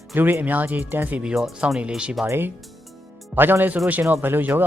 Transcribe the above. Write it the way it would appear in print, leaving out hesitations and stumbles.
လူတွေအများကြီးတန်းစီပြီးတော့စောင့်နေလေရှိပါတယ်။ဘာကြောင့်လဲဆိုလို့ရှိရင်တော့ဘယ်လိုရောဂါ